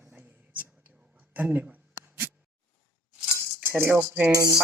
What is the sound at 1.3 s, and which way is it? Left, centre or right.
Speech, right.